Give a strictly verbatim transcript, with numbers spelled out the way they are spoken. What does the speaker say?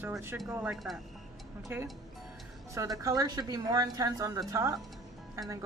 So it should go like that, okay? So the color should be more intense on the top and then go.